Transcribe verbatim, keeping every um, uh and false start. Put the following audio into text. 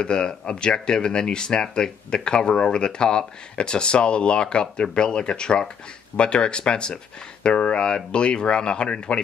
The objective, and then you snap the, the cover over the top. It's a solid lockup. They're built like a truck, but they're expensive. They're, uh, I believe, around a hundred twenty.